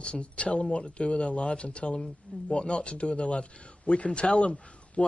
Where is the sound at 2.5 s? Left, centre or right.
Left.